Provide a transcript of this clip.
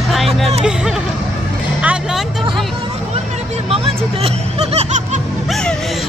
Finally, I've learned the trick. मेरे पीछे मामा जीते।